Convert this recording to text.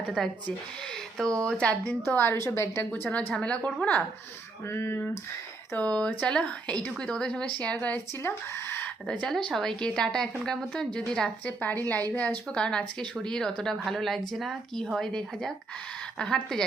হাতে থাকছে। তো 4 দিন তো আর ওইসব ব্যাগ ট্যাগ গুছানোর ঝামেলা করবো না। তো চলো, এইটুকুই তোমাদের সঙ্গে শেয়ার করার ছিল। তো চলো, সবাইকে টাটা এখনকার মতন। যদি রাত্রে পারি লাইভে আসবো, কারণ আজকে শরীর অতটা ভালো লাগছে না, কি হয় দেখা যাক। হাঁটতে যাচ্ছি।